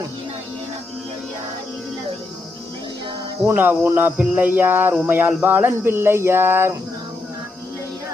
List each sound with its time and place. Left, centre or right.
3.4 s cricket: right